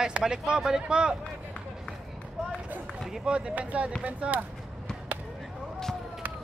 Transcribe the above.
Guys, balik po, balik po. Sige po, depensa, depensa.